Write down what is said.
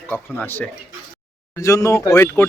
কখন আসে, এর জন্য ওয়েট।